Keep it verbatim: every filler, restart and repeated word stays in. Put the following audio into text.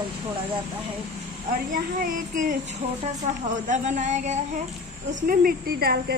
छोड़ा जाता है। और यहाँ एक छोटा सा हौदा बनाया गया है, उसमें मिट्टी डालकर।